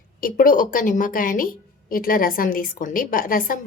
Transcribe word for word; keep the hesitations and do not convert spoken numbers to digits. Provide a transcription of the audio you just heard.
ఇప్పుడు ఒక నిమ్మకాయని ఇట్లా రసం తీసుకోండి. రసం.